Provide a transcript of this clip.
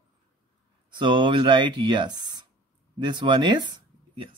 So we'll write yes. This one is yes.